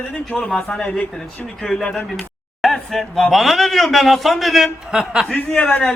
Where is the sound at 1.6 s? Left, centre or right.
Centre.